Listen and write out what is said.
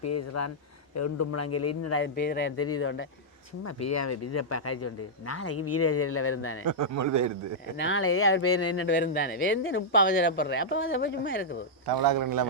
பேசுகிறான் ஒன்றும் முழங்கையில் என்னடா இது பேசுகிறான் தெரியுதோண்ட சும்மா பெரியாம பிதப்பா காய்ச்சி நாளைக்கு வீரேஸ்வரியில் வரும் தானே. மொழிபெயர்த்து. நாளைக்கு அவர் பேர் என்னட்டு வரும் தானே, வேந்தே முப்ப அவசரப்படுறேன். அப்போ அதை போய் சும்மா இருக்குது. தமிழாக்கிற நிலைமை.